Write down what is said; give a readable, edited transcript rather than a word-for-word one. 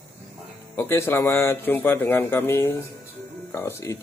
Oke, selamat jumpa dengan kami Kaos.